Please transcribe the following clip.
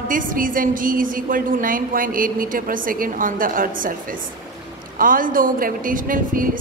This reason, g is equal to 9.8 meter per second on the earth's surface. Although gravitational field